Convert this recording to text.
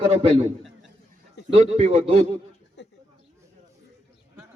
કરો પેલું. દૂધ પીવો, દૂધ.